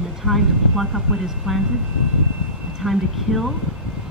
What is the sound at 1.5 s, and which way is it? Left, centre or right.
Speech, centre.